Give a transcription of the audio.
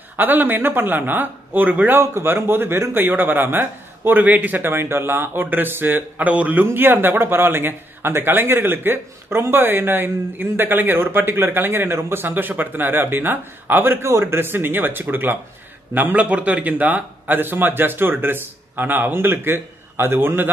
அதால நம்ம என்ன பண்ணலாம்னா, ஒரு விழாவுக்கு வரும்போது வெறும் கையோட வராம ஒரு வேட்டி சட்டை வாங்கிட்டு வரலாம், ஒரு Dress, அட ஒரு லுங்கியா இருந்தா கூட பரவாயில்லைங்க. அந்த கலைஞர்களுக்கு ரொம்ப என்ன, இந்த கலைஞர் ஒரு பர்டிகுலர் கலைஞர் என்ன ரொம்ப சந்தோஷப்படுத்தினாரு அப்படின்னா அவருக்கு ஒரு Dress நீங்க வச்சு கொடுக்கலாம். நம்மளை பொறுத்த வரைக்கும் தான் அது சும்மா ஜஸ்ட் ஒரு Dress, ஆனா அவங்களுக்கு அது ஒண்ணுதான்.